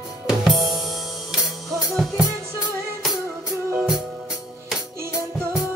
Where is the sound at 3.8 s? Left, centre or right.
Centre.